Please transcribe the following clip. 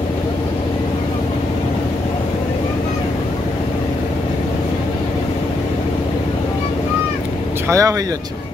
ছায়া হয়ে যাচ্ছে।